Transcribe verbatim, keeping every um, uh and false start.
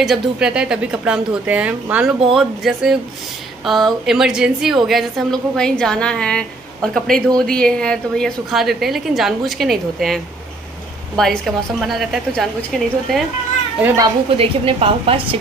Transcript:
जब धूप रहता है तभी कपड़ा हम धोते हैं। मान लो बहुत जैसे इमरजेंसी हो गया, जैसे हम लोग को कहीं जाना है और कपड़े धो दिए हैं तो भैया सुखा देते हैं, लेकिन जानबूझ के नहीं धोते हैं। बारिश का मौसम बना रहता है तो जानबूझ के नहीं धोते हैं। और बाबू को देखिए अपने पाँव पास।